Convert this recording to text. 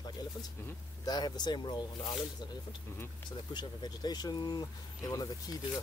Like elephants. They have the same role on the island as an elephant. So they push over vegetation. They're one of the key